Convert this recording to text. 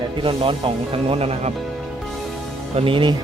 ดที่ร้อนๆของทางโน้นนะครับ ตอนนี้นี่